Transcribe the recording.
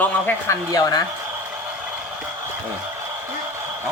ลองเอาแค่คันเดียวนะ นี่